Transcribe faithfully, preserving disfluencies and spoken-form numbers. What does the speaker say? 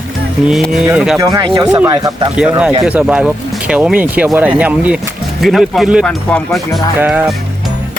นี่ครับ เคี้ยวง่ายเคี้ยวสบายครับตาม เคี้ยวง่ายเคี้ยวสบายครับแขวมีเคี้ยวบ่ได้ยำนี่กึนลึดกึนลึด ฟันความก็เคี้ยวได้ ครับ